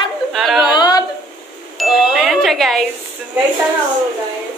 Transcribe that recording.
Aron. Oh. Ayan siya, guys. Guys, sana all, guys.